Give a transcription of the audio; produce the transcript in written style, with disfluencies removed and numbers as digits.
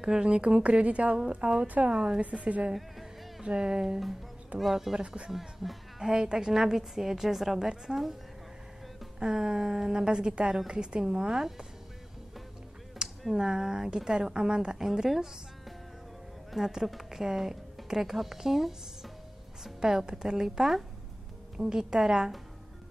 Akože niekomu krivdiť alebo čo, ale myslím si, že to bola dobrá skúsenosť. No. Hej, takže na bicie Jazz Robertson, na bas-gitaru Christine Moat, na gitaru Amanda Andrews, na trúbke Greg Hopkins, spev Peter Lipa, gitara.